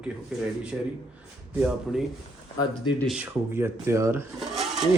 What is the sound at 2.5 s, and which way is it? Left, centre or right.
Speech, centre.